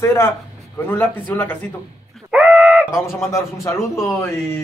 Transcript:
Cera, con un lápiz y un lacacito. Vamos a mandaros un saludo y.